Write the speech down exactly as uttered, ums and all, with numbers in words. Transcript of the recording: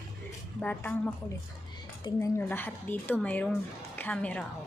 Batang makulit. Tingnan nyo lahat dito, mayroong camera. Oh.